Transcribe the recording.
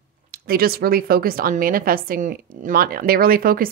They just really focused on manifesting. They really focused